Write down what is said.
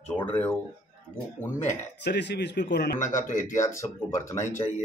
जोड़ रहे हो, वो उनमें है। सर इसी बीच में कोरोना का तो एहतियात सबको बरतना ही चाहिए।